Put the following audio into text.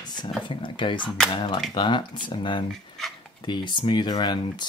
So I think that goes in there like that, and then the smoother end.